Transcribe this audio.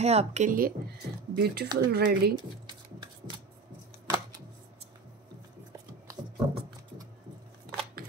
है आपके लिए ब्यूटीफुल रीडिंग।